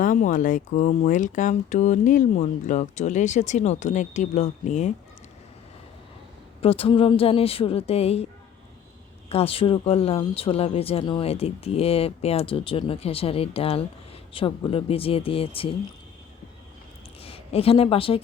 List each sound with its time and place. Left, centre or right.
0.0 s speech: left
6.6 s speech: left
9.3 s speech: left
17.2 s speech: left